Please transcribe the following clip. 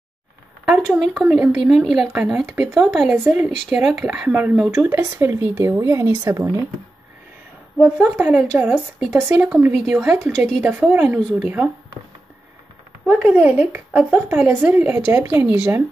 أرجو منكم الانضمام إلى القناة بالضغط على زر الاشتراك الأحمر الموجود أسفل الفيديو يعني s'abonner، والضغط على الجرس لتصلكم الفيديوهات الجديدة فور نزولها، وكذلك الضغط على زر الإعجاب يعني j'aime.